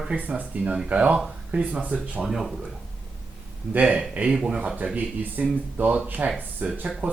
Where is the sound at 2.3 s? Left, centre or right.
Centre.